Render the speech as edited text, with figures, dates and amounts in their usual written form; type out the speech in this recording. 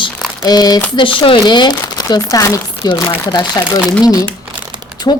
Size şöyle göstermek istiyorum arkadaşlar. Böyle mini. Çok